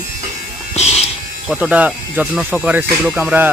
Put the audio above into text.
কতটা যত্ন সহকারে সেগুলোকে আমরা।